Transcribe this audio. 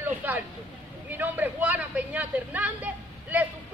Los Altos. Mi nombre es Juana Peñate Hernández. Le